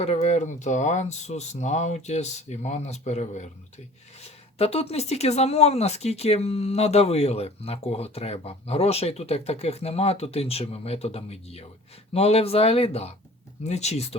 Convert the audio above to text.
Перевернута, Ансус, Наутіс і Манас перевернутий. Та тут не стільки замовна, скільки надавили на кого треба. Грошей тут як таких нема, тут іншими методами діяли. Ну але взагалі да, не чисто.